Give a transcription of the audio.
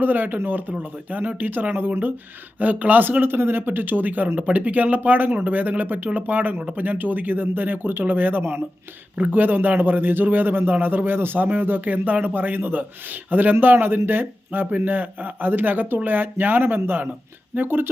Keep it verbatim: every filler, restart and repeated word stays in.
കൂടുതലായിട്ടും നോർത്തിലുള്ളത്. ഞാൻ ടീച്ചറാണ്, അതുകൊണ്ട് ക്ലാസ്സുകളിൽ തന്നെ ഇതിനെപ്പറ്റി ചോദിക്കാറുണ്ട്. പഠിപ്പിക്കാനുള്ള പാഠങ്ങളുണ്ട്, വേദങ്ങളെ പറ്റിയുള്ള പാഠങ്ങളുണ്ട്. അപ്പോൾ ഞാൻ ചോദിക്കും, ഇത് എന്തിനെക്കുറിച്ചുള്ള വേദമാണ്? ഋഗ്വേദം എന്താണ് പറയുന്നത്, യജുർവേദം എന്താണ്, അഥർവേദം, സാമവേദമൊക്കെ എന്താണ് പറയുന്നത്, അതിലെന്താണ് അതിന്റെ പിന്നെ അതിന്റെ അകത്തുള്ള ആ ജ്ഞാനം എന്താണ്, അതിനെക്കുറിച്ച്.